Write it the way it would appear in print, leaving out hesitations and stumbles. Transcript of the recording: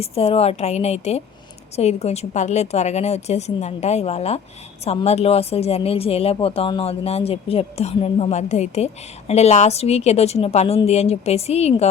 ఇస్తారు ఆ ట్రైన్ అయితే. సో ఇది కొంచెం పర్లేదు, త్వరగానే వచ్చేసిందంట. ఇవాళ సమ్మర్లో అసలు జర్నీలు చేయలేకపోతా ఉన్నాం వదిన అని చెప్పి చెప్తా ఉన్నాను మా మధ్య అయితే. అంటే లాస్ట్ వీక్ ఏదో చిన్న పని ఉంది అని చెప్పేసి ఇంకా.